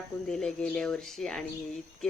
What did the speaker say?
टाकून दिले गेल्या वर्षी आणि हे इतके.